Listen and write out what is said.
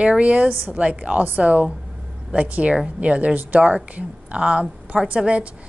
Areas, like also like here, there's dark parts of it.